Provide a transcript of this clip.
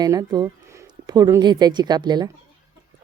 आहे ना, तो फोडून घ्यायचा आहे चिका आपल्याला.